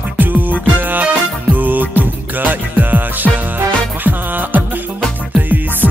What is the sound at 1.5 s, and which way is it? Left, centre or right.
Music of bollywood, right.